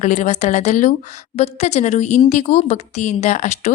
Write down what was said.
ಗಳಿರುವ ಸ್ಥಳದಲ್ಲೂ ಭಕ್ತ ಜನರು ಇಂದಿಗೂ ಭಕ್ತಿಯಿಂದ.